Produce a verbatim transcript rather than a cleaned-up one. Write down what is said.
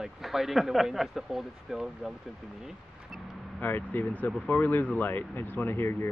Like fighting the wind just to hold it still relative to me. All right, Steven, so before we lose the light, I just wanna hear your